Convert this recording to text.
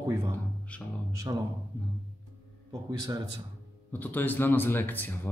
Pokój wam. Szalom. Szalom. No. Pokój serca. No to jest dla nas lekcja.